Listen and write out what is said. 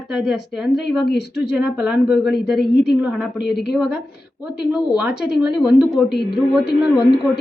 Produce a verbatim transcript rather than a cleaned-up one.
ಇದೆ ಅಷ್ಟೇ. ಅಂದರೆ ಇವಾಗ ಎಷ್ಟು ಜನ ಫಲಾನುಭವಿಗಳಿದ್ದಾರೆ ಈ ತಿಂಗಳು ಹಣ ಪಡೆಯೋದಕ್ಕೆ? ಇವಾಗ ಹೋದ ತಿಂಗಳು, ಆಚೆ ತಿಂಗಳಲ್ಲಿ ಒಂದು ಕೋಟಿ ಇದ್ದರು. ಹೋದ ತಿಂಗಳಲ್ಲಿ ಒಂದು ಕೋಟಿ.